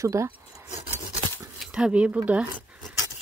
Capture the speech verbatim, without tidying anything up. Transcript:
Şu da tabii bu da.